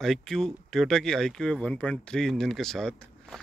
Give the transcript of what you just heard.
IQ, Toyota की IQ है 1.3 engine के साथ।